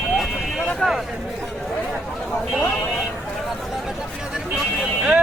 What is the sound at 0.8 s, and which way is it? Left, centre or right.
Speech, centre.